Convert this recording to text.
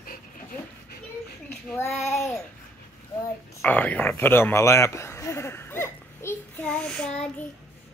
Oh, you want to put it on my lap? Daddy.